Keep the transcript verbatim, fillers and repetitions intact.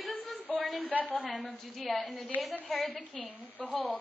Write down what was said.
Jesus was born in Bethlehem of Judea in the days of Herod the king, behold,